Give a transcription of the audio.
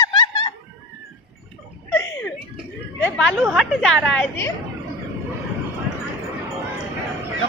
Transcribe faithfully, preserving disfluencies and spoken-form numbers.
ये बालू हट जा रहा है जी।